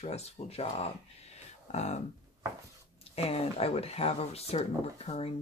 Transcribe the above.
Stressful job. And I would have a certain recurring